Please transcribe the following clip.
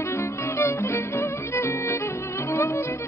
(no speech)